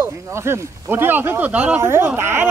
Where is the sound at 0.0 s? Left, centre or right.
Right.